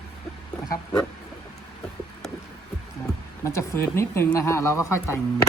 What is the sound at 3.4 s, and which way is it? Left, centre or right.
Speech, centre.